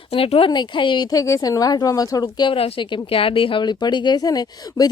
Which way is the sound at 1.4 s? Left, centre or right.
Left.